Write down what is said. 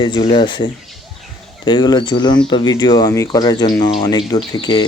ঝুলে আছে। তো এগুলো ঝুলন্ত ভিডিও আমি করার জন্য অনেক দূর থেকে।